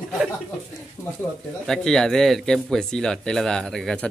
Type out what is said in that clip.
တၢ်ခံဂၤသ့ၣ် ကဲပှဲၤစံလီၤ တဲလၢသးတဂၤ